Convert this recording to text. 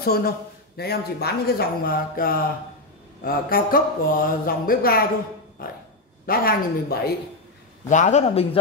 Sơn thôi. Nhà em chỉ bán những cái dòng mà cao cấp của dòng bếp ga thôi. Đấy. Đát 2017, giá rất là bình dân.